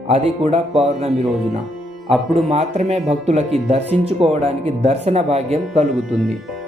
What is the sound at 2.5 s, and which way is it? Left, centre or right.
Speech, right.